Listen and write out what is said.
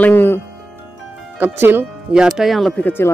Paling kecil ya, ada yang lebih kecil.